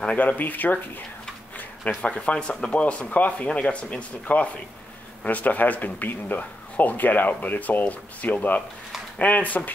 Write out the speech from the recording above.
And I got a beef jerky. And if I could find something to boil some coffee in, I got some instant coffee. And this stuff has been beaten to whole get out, but it's all sealed up. And some